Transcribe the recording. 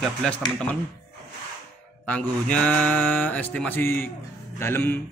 13 teman-teman. Tangguhnya estimasi dalam.